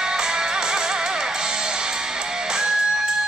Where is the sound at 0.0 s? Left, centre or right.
Centre.